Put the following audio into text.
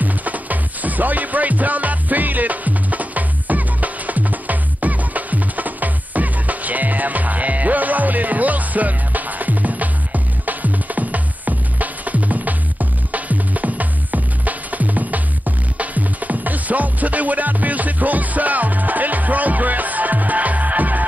So you break down that feeling. This is Jam. We're rolling, listen. It's all to do with that musical sound in progress.